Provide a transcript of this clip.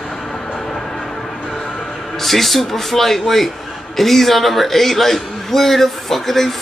See, super lightweight, and he's on number 8. Like, where the fuck are they?